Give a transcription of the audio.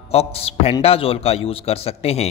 ऑक्सफेंडाजोल का यूज़ कर सकते हैं।